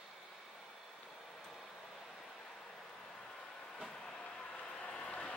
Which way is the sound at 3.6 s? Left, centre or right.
Centre.